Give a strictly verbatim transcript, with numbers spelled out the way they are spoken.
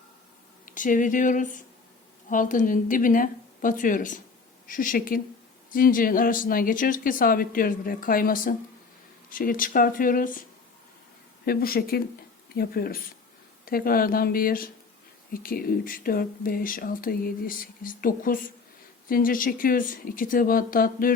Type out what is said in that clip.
Çeviriyoruz. Altıncının dibine batıyoruz. Şu şekil zincirin arasından geçiyoruz ki sabitliyoruz, buraya kaymasın. Şu şekil çıkartıyoruz ve bu şekil yapıyoruz. Tekrardan bir, iki, üç, dört, beş, altı, yedi, sekiz, dokuz zincir çekiyoruz. iki tığ battı atlıyoruz.